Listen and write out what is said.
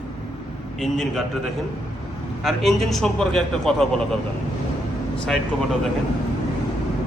Engine গার্ডটা দেখেন। আর engine সম্পর্কে একটা কথা বলা দরকার নেই। সাইড কভারটাও দেখেন।